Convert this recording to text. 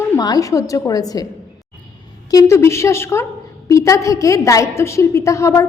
মাই সহ্য করেছে। কিন্তু বিশ্বাস কর, পিতা থেকে দায়িত্বশীল পিতা হবার।